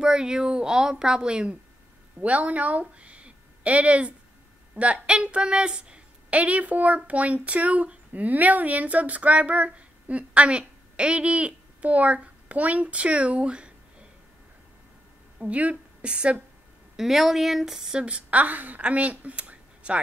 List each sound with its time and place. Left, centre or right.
0.0 s a woman's voice: centre
15.3 s a woman's voice: right
16.9 s speech: centre; by 20.0 s right